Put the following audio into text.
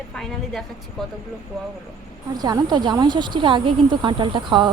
Finally দেখাচ্ছি কতগুলো কোয়া হলো। আর জানো তো, জামাই ষষ্ঠীর আগে কিন্তু কাঁঠালটা খাওয়া।